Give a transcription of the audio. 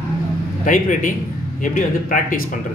Typewriting எப்படி வந்து practice பண்ணுறது?